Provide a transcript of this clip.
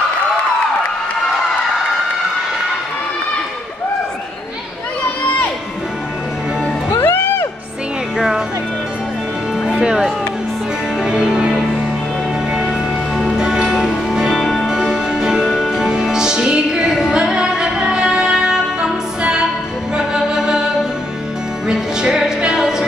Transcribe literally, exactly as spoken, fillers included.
Woohoo! Sing it, girl. Feel it. She grew up on the side of the road where the church bells.